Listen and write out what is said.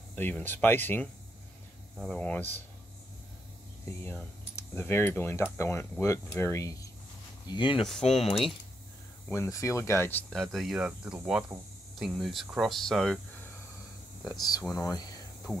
Even spacing, otherwise the variable inductor won't work very uniformly when the feeler gauge, the little wiper thing moves across. So that's when I pulled